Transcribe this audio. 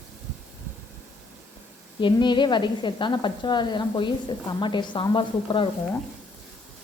எண்ணெயவே வதக்கி சேர்த்தா அந்த பச்சை வாசனைலாம் போய் செம்ம டேஸ்ட், சாம்பார் சூப்பராக இருக்கும்.